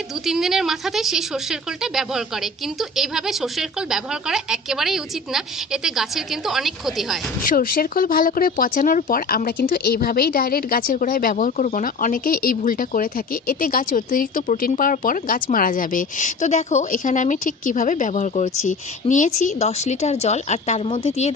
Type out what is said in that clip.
2-3 দিনের মাথাতেই সেই সর্ষের খোলটা ব্যবহার করে, কিন্তু এইভাবে সর্ষের খোল ব্যবহার করা একেবারেই উচিত না, এতে গাছের কিন্তু অনেক ক্ষতি হয়। সর্ষের খোল ভালো করে পচানোর পর আমরা কিন্তু এইভাবেই ডাইরেক্ট গাছের গোড়ায় ব্যবহার করব না, অনেকেই এই ভুলটা করে থাকি। এতে গাছ অতিরিক্ত প্রোটিন পাওয়ার পর গাছ মারা যাবে। তো দেখো এখানে আমি ঠিক কিভাবে ব্যবহার করছি। নিয়েছি 10 লিটার জল আর তার মধ্যে দিয়ে